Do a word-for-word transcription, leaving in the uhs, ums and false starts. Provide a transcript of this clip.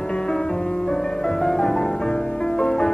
(no speech)